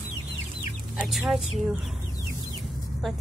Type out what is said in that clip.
I try to let